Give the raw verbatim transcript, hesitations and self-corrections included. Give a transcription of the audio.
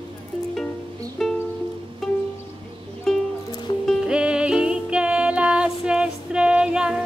Creí que las estrellas.